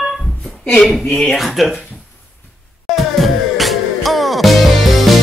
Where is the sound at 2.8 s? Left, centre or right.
Centre.